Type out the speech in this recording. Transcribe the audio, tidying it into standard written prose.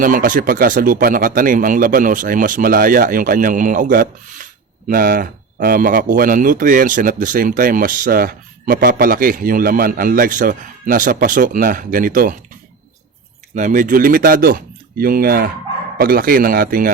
Naman kasi pagka sa lupa nakatanim ang labanos ay mas malaya yung kanyang mga ugat na makakuha ng nutrients and at the same time mas mapapalaki yung laman, unlike sa nasa paso na ganito na medyo limitado yung paglaki ng ating